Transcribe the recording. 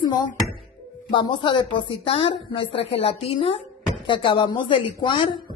Vamos a depositar nuestra gelatina que acabamos de licuar.